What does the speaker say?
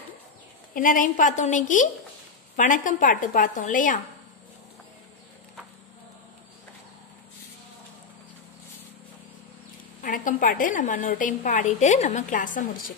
என்ன ரைம் பார்த்தோம் இன்னைக்கு? வணக்கம் பாட்டு பார்த்தோம் இல்லையா? வணக்கம் பாட்டு நம்ம இன்னொரு டைம் பாடிட்டு நம்ம கிளாஸை முடிச்சுக்கலாம்.